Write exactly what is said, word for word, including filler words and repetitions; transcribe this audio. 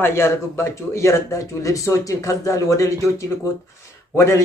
እያደረጉባችሁ እየረዳችሁ ልብሶችን ከዛ ወደ ልጆች ልኮት ወደ።